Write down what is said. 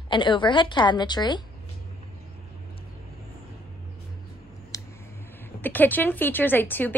and overhead cabinetry. The kitchen features a 2